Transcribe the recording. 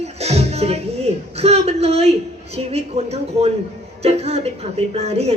เสด็จพี่ ฆ่ามันเลย ชีวิตคนทั้งคนจะฆ่าเป็นผักเป็นปลาได้ยัง